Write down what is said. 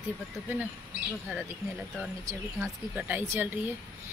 पत्तों पे ना बहुत हरा दिखने लगता है। और नीचे भी घास की कटाई चल रही है।